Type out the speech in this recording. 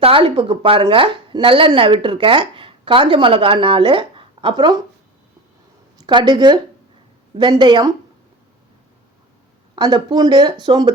தாளிப்புக்கு பாருங்கள், நல்லெண்ணெய் விட்டுருக்கேன், காஞ்ச மிளகா 4, அப்புறம் கடுகு, வெந்தயம், அந்த பூண்டு சோம்பு.